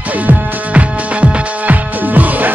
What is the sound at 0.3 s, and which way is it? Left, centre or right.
Music, right.